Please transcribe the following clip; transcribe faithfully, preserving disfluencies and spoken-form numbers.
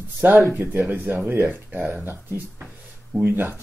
Salle qui était réservée à, à un artiste ou une artiste.